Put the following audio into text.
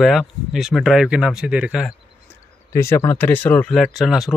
गया, इसमें ड्राइव के नाम से दे रखा है, तो इससे अपना थ्रेसर और फ्लैट चलना शुरू।